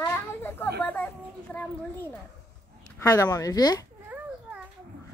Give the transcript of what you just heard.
Hai să coborăm din trambulină. Hai la mami, vii?